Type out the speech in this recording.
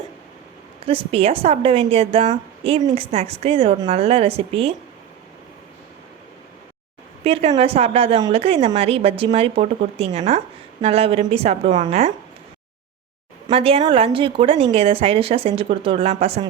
கிறிஸ்பியாக சாப்பிட வேண்டியது தான். ஈவினிங் ஸ்நாக்ஸ்க்கு இது ஒரு நல்ல ரெசிபி. பீர்க்கங்காய் சாப்பிடாதவங்களுக்கு இந்த மாதிரி பஜ்ஜி மாதிரி போட்டு கொடுத்தீங்கன்னா நல்லா விரும்பி சாப்பிடுவாங்க. மத்தியானம் லஞ்சுக்கு கூட நீங்கள் இதை சைட் டிஷ்ஷாக செஞ்சு கொடுத்து விடலாம் பசங்களுக்கு.